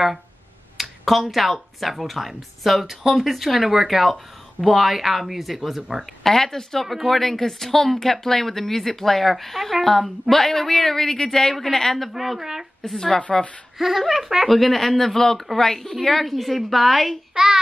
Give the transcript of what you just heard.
Conked out several times. So Tom is trying to work out why our music wasn't working. I had to stop recording because Tom kept playing with the music player. But anyway, we had a really good day. We're gonna end the vlog. This is Ruff Ruff. We're gonna end the vlog right here. Can you say bye? Bye.